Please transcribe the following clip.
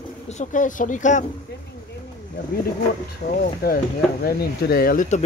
It's okay. สวัสดีครับ Yeah, very good. Okay, yeah, raining today a little bit.